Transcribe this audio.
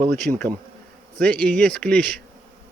Личинкам. Це і є кліщ.